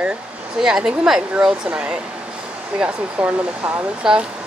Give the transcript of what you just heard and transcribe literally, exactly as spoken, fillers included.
So yeah, I think we might grill tonight. We got some corn on the cob and stuff.